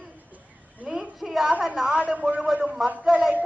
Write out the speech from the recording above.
நீட்சியாக நாடு முழுவதும் மக்களை.